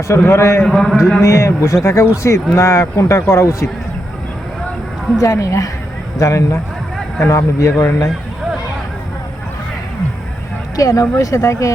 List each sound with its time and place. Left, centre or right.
0.3 s speech: left
0.6 s a man's voice: centre
1.2 s speech: left
5.1 s speech: left
10.8 s speech: left